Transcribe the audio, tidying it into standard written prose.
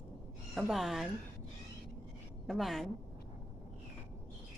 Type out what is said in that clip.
น้ำหวาน น้ำหวาน